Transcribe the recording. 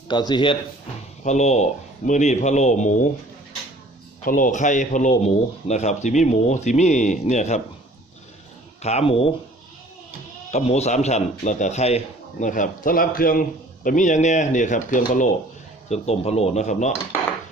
ก็สิเฮ็ดพะโล้มื้อนี้พะโล้หมู พะโล้ไข่พะโล้หมูนะครับสิมีหมูสิมีเนี่ยครับ ขาหมู กับหมูสามชั้นแล้วก็ไข่นะครับสำหรับเครื่องก็มีอย่างแน่เนี่ยครับเครื่องพะโล้เครื่องต้มพะโล้นะครับเนาะ